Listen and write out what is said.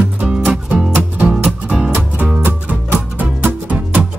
(no speech)